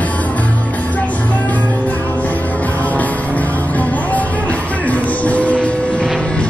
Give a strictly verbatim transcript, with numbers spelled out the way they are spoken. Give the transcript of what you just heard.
Just like this. Come on, little miss.